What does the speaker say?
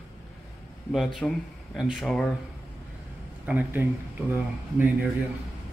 Bathroom and shower connecting to the main area.